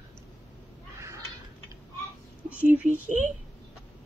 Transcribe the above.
You see Peaky?